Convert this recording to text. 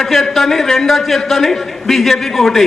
చేత్తోని రెండో చేత్తోని బీజేపీకి ఒకటి.